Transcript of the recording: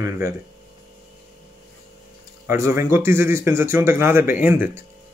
Werde. Also wenn Gott diese Dispensation der Gnade beendet,